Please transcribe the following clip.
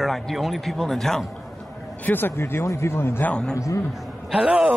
Like the only people in town. Feels like we're the only people in town. Mm-hmm. Hello!